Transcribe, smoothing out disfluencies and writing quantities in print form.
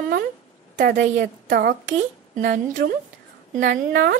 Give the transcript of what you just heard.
ததையத் தாக்கி நன்றும் நண்ணா.